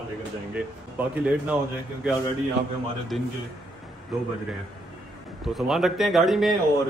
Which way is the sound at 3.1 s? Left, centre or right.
Centre.